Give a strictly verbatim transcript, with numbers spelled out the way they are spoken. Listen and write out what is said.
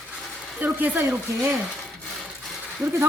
이렇게 해서 이렇게 이렇게.